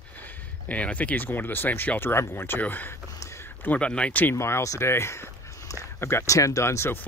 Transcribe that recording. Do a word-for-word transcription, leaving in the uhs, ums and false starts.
And I think he's going to the same shelter I'm going to. Doing about nineteen miles a day. I've got ten done so far.